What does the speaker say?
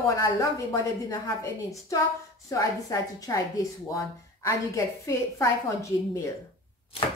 One, I love it, but they didn't have any in stock, so I decided to try this one, and you get 500 ml.